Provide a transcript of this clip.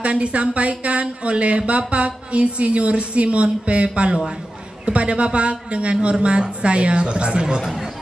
Akan disampaikan oleh Bapak Insinyur Simon P. Paloan. Kepada Bapak dengan hormat saya persilakan.